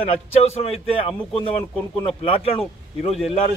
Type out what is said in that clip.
అత్యవసరమైతే అమ్ముకుందామని కొనుక్కున్న ప్లాట్లను ఈరోజు ఎల్ఆర్ఎస్.